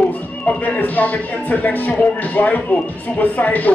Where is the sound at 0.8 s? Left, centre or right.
Left.